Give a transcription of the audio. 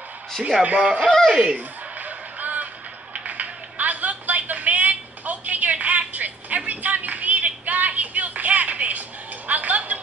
She got ball. Hey! I look like a man. Okay, you're an actress. Every time you meet a guy, he feels catfish. I love to.